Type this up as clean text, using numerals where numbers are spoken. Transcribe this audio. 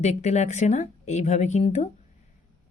দেখতে লাগছে না? এইভাবে কিন্তু।